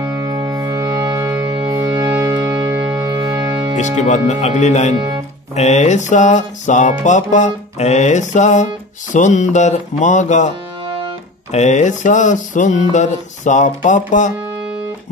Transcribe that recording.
इसके बाद में अगली लाइन, ऐसा सा पापा ऐसा सुंदर मागा, ऐसा सुंदर सा पापा।